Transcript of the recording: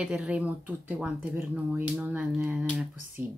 Le terremo tutte quante per noi, non è possibile.